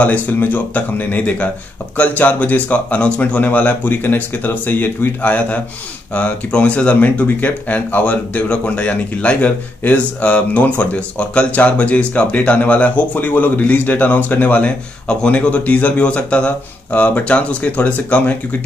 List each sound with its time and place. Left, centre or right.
0.0 s speech: left